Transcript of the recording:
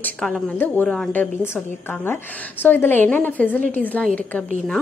காலம் வந்து ஒரு ஆண்டு அப்படின்னு சொல்லியிருக்காங்க. ஸோ இதில் என்னென்ன ஃபெசிலிட்டிஸ்லாம் இருக்குது அப்படின்னா,